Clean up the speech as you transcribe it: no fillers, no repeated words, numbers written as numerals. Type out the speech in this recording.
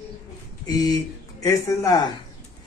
Y esta es la